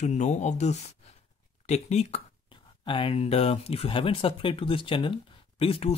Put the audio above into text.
To know of this technique, and if you haven't subscribed to this channel, please do.